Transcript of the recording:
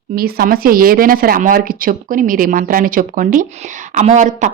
మీ సమస్య ఏదైనా సరే అమ్మవారికి చెప్పుకొని మీరు ఈ మంత్రాన్ని చెప్పుకోండి. అమ్మవారు.